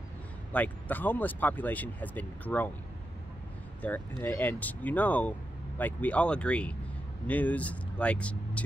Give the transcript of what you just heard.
Like, the homeless population has been growing. There, and you know, like, we all agree, news likes to